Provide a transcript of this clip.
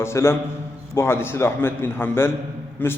Sellem. Bu hadisi de Ahmet bin Hanbel,